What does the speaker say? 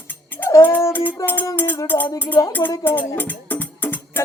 మీ ప్రాణం తీసడానికి రా కొడుకాని.